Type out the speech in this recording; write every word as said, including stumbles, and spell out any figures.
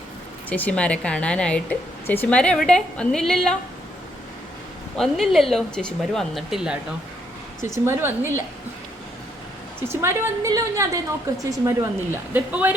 ചേച്ചിമാരെ കാണാനായിട്ട്. ചേച്ചിമാരെവിടെ? വന്നില്ലല്ലോ, വന്നില്ലല്ലോ. ചേച്ചിമാർ വന്നിട്ടില്ല കേട്ടോ. ചേച്ചിമാർ വന്നില്ല, ചേച്ചിമാർ വന്നില്ല. കുഞ്ഞാ, അതേ നോക്ക്, ചേച്ചിമാർ വന്നില്ല. ഇതെപ്പോ വരും?